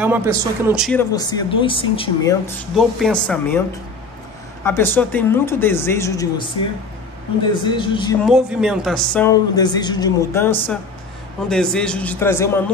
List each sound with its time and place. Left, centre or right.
0.0 s speech: centre
4.6 s speech: centre
7.6 s speech: centre
8.3 s speech: centre